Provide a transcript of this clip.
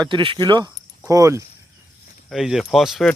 35 kilo খোল, এই যে ফসফেট।